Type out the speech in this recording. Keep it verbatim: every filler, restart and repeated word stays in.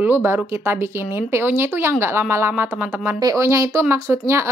Baru kita bikinin. P O-nya itu yang nggak lama-lama teman-teman. P O-nya itu maksudnya.